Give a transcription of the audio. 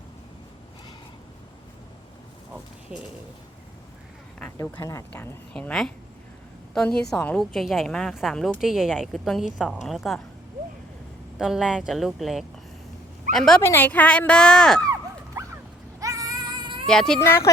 โอเค อ่ะ ดูขนาดกัน เห็นไหม ต้นที่สองลูกจะใหญ่มากสามลูกที่ใหญ่ ๆ คือต้นที่สองแล้วก็ ต้นแรกจะลูกเล็ก แอมเบอร์ไปไหนคะแอมเบอร์ เดี๋ยวอาทิตย์หน้าค่อย